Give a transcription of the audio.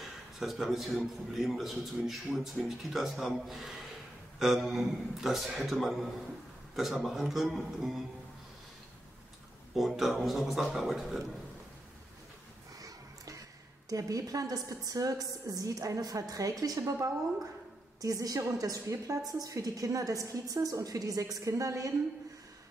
Das heißt, wir haben jetzt hier ein Problem, dass wir zu wenig Schulen, zu wenig Kitas haben. Das hätte man besser machen können. Und da muss noch was nachgearbeitet werden. Der B-Plan des Bezirks sieht eine verträgliche Bebauung, die Sicherung des Spielplatzes für die Kinder des Kiezes und für die 6 Kinderläden.